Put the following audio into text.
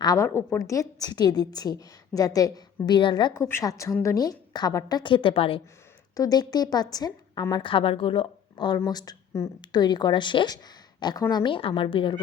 আবার উপর দিয়ে ছিটিয়ে দিচ্ছি, যাতে বিড়ালরা খুব স্বাচ্ছন্দ্য নিয়ে খাবারটা খেতে পারে। তো দেখতেই পাচ্ছেন আমার খাবারগুলো অলমোস্ট তৈরি করা শেষ। এখন আমি আমার বিড়ালগুলো।